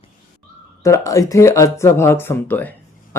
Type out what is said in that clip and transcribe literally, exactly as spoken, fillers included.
तर इथे आजचा भाग संपतोय.